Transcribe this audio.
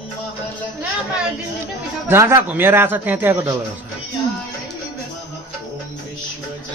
जहाँ जहाँ घुमेर आएको छ त्यहाँ त्यहाँको डल्ले खोर्सानी।